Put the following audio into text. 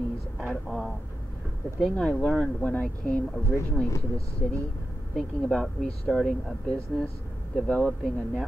At all. The thing I learned when I came originally to this city, thinking about restarting a business, developing a network.